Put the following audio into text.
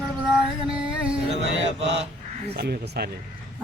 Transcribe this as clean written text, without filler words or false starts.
స్వామి ఒకసారి.